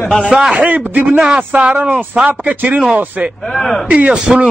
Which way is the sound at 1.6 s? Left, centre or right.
Right.